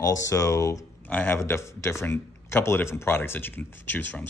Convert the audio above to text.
Also, I have a couple of different products that you can choose from.